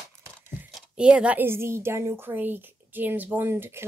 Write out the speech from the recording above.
Yeah, that is the Daniel Craig James Bond.